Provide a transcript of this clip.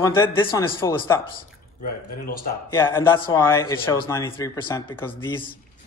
This one is full, it stops. Right, then it'll stop. Yeah, and that's why it shows 93%, because these.